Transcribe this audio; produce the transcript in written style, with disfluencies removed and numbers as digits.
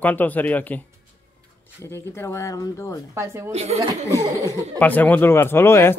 ¿Cuánto sería aquí? Sería aquí te lo voy a dar $1. Para el segundo lugar. Para el segundo lugar, solo esto.